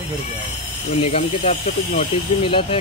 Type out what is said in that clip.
गिर गया वो। वो निगम की तरफ से कुछ नोटिस भी मिला था।